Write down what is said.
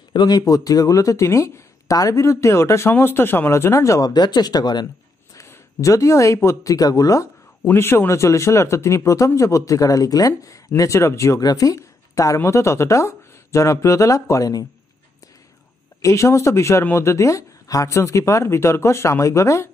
এবং এই পত্রিকাগুলোতে তিনি তার বিরুদ্ধে ওটা সমস্ত সমালোচনার জবাব দেওয়ার চেষ্টা করেন। যদিও এই পত্রিকাগুলো 1939 সালে, অর্থাৎ তিনি প্রথম যে পত্রিকাটা লিখলেন nature of geography, তার মতো ততটাও জনপ্রিয়তা লাভ করেনি। এই সমস্ত বিষয়ের মধ্যে দিয়ে হাডসন স্কিপার বিতর্ক সাময়িকভাবে।